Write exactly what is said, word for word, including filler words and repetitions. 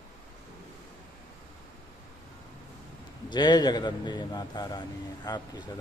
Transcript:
जय जगदम्बे माता रानी, आपकी सदा।